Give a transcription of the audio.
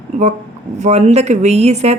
100కి 1000%